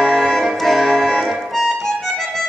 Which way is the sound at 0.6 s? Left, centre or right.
Centre.